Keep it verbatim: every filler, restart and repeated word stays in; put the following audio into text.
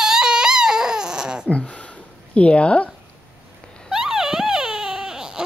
Yeah?